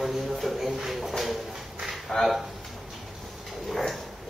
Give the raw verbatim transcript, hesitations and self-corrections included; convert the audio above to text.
วันนี้มาฝึกเล่นเพลงเธอ ครับ นะ